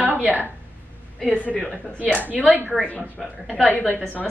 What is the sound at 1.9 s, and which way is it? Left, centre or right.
Speech, right.